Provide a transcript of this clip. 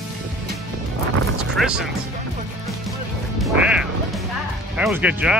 It's christened. Yeah. That was a good job.